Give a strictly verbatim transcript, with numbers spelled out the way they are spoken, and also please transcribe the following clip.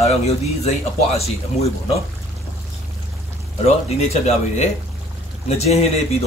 အဲ့တော့ငရုတ်သီးစိမ်းအပွအရှိအမွှေးပေါ့နော်။အဲ့တော့ဒီနေ့ချက်ပြပေးတယ်ငကြင်းဟင်းလေးပြီးတော့။